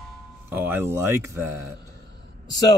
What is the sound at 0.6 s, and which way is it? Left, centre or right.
Speech, centre.